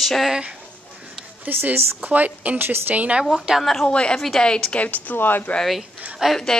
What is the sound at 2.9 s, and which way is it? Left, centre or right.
Speech, right.